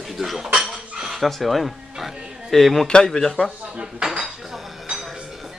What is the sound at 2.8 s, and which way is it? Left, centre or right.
Speech, centre.